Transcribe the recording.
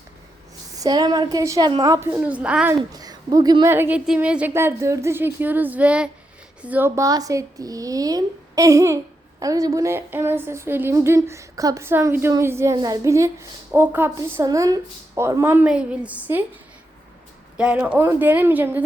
Selam arkadaşlar, ne yapıyorsunuz lan? Bugün merak ettiğim yiyecekler 4'ü çekiyoruz ve size o bahsettiğim arkadaşlar, bu ne, hemen size söyleyeyim. Dün Kaprisan videomu izleyenler bilir. O Kaprisan'ın orman meyvelisi. Yani onu denemeyeceğim dedim.